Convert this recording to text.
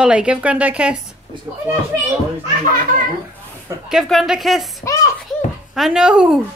Ollie, give Granda a kiss. Give Granda a kiss. I know.